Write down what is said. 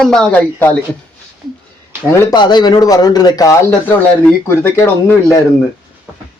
അമ്മ കൈ കാല്. ഞങ്ങളിപ്പോ അതാ ഇവനോട് പറഞ്ഞോണ്ടിരുന്നത്, കാലിന്റെ അത്ര ഉള്ളായിരുന്നു, ഈ കുരുത്തക്കേടൊന്നും ഇല്ലായിരുന്നു.